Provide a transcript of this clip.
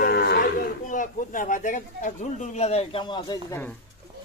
কোনো খুদ নাই ভাই, দেখেন ঝুল টুলগুলা দেখেন কেমন আছে, এই যে দেখেন।